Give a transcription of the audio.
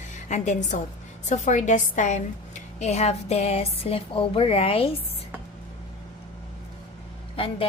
And then salt. So for this time, I have this leftover rice. And then